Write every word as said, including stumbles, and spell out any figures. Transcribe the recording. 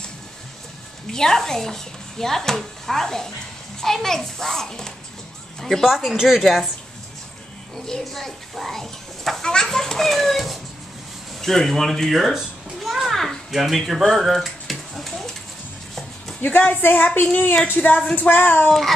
Yummy, yummy, pummy. I my play. You're blocking Drew, Jess. I need my play. I got the food. Drew, you want to do yours? Yeah. You gotta make your burger. Okay. You guys say Happy New Year twenty twelve.